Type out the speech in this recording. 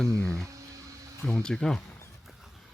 용지가.